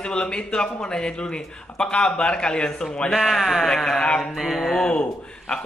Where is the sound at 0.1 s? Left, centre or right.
Centre.